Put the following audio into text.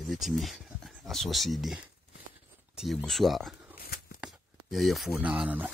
Yɛbɛtumi asɔsiidi. Nti yɛgu so a yɛyɛ afuo no ara no.